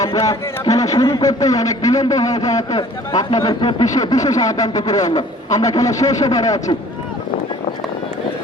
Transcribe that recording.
আমরা খেলা শুরু করতেই অনেক বিলম্ব হয়ে যাওয়াতে আপনাদের বিশেষ আহ্বানটুকু রইল। আমরা খেলা শেষ ওভারে আছি।